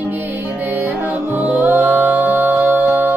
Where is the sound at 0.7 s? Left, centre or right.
Right.